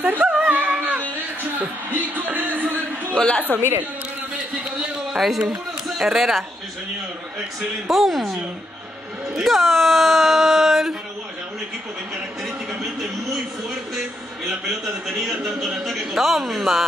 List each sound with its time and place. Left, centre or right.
0.0 s music: right
1.1 s a sound: right
3.2 s a woman's voice: centre
3.4 s a woman's voice: right
5.1 s speech: centre
7.9 s a man's voice: centre
12.8 s a man's voice: centre